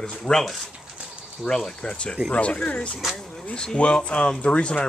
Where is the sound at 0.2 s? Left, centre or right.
Centre.